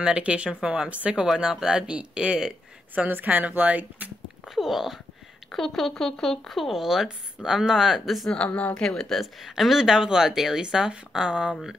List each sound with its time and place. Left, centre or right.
0.0 s speech: right
0.8 s speech: right
1.1 s speech: centre
2.9 s speech: right
4.5 s speech: centre
5.5 s speech: centre
6.5 s speech: centre
8.8 s speech: centre
9.6 s speech: centre